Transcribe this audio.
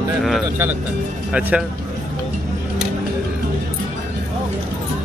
हाँ। तो अच्छा लगता है। अच्छा।